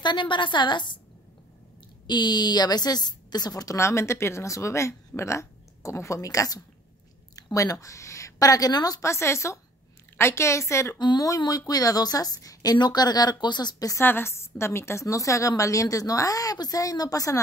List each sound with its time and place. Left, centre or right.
0.0 s a woman's voice: left
2.0 s a woman's voice: left
9.0 s a woman's voice: left
11.0 s a woman's voice: left
11.2 s a woman's voice: left
12.7 s speech: left
13.9 s a woman's voice: left